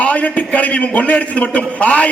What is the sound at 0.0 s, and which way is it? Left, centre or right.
A man's voice, left.